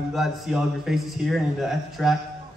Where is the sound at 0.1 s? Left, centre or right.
Centre.